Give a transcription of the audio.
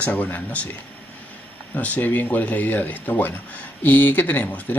Hexagonal, no sé. No sé bien cuál es la idea de esto. Bueno, ¿y qué tenemos?